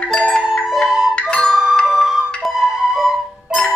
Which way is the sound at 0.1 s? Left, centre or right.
Left.